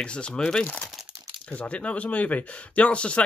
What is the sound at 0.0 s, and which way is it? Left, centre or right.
Speech, centre.